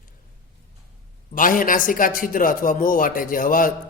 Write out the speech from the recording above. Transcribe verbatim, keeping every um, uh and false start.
બાહ્ય નાસિકા છિદ્ર અથવા મોં વાટે જે હવા.